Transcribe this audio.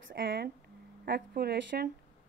And exploration.